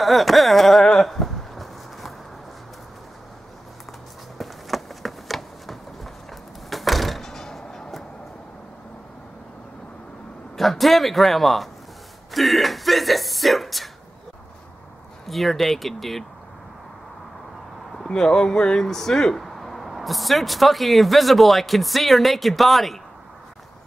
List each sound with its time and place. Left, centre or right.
0.0 s speech: centre
1.0 s a sound: centre
4.4 s a sound: centre
10.5 s a man's voice: centre
15.2 s speech: centre
17.9 s speech: centre